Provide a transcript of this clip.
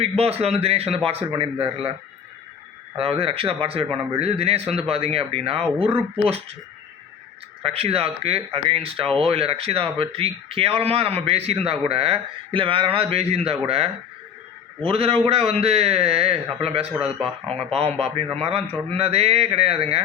Big பாஸில் வந்து தினேஷ் வந்து பார்ட்டிசிபேட் பண்ணியிருந்தார்ல, அதாவது ரக்ஷிதா பார்ட்டிசிபேட் பண்ணும்பொழுது தினேஷ் வந்து பார்த்தீங்க அப்படின்னா ஒரு போஸ்ட் ரக்ஷிதாவுக்கு அகைன்ஸ்டாவோ இல்லை ரக்ஷிதாவை பற்றி கேவலமாக நம்ம பேசியிருந்தா கூட, இல்லை வேறு எவனாவது பேசியிருந்தா கூட, ஒரு தடவை கூட வந்து அப்போல்லாம் பேசக்கூடாதுப்பா, அவங்க பாவம்பா அப்படின்ற மாதிரிலாம் சொன்னதே கிடையாதுங்க.